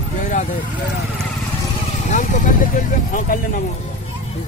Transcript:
जय राधे। नाम तो कर ले, हाँ कर लेना।